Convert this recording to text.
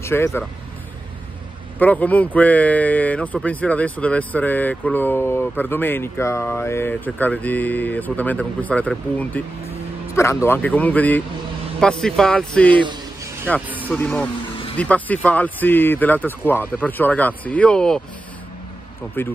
Eccetera. Però comunque il nostro pensiero adesso deve essere quello per domenica e cercare di assolutamente conquistare 3 punti, sperando anche comunque di passi falsi, cazzo di passi falsi delle altre squadre. Perciò ragazzi, io sono fiducioso.